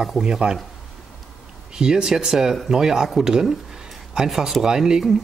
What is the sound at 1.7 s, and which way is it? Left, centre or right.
Speech, centre.